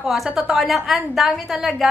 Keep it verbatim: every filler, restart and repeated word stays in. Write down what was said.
Sa totoo lang, ang dami talaga.